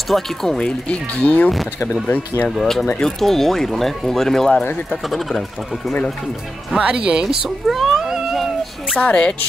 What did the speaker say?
Estou aqui com ele, Iguinho, tá de cabelo branquinho agora, né? Eu tô loiro, né? Com o loiro meio laranja, ele tá com cabelo branco, tá um pouquinho melhor que o meu. Marienson, bro. Oi, gente. Sarete.